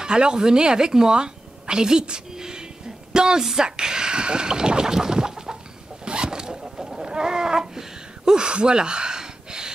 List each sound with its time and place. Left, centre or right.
0.0 s a woman's voice: right
3.1 s a sound: right
3.5 s speech: right
6.0 s zipper: right
7.1 s chicken: right
8.3 s gasp: right